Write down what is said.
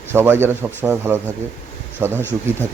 সবাই যেন সবসময় ভালো থাকে, সদা সুখী থাকে।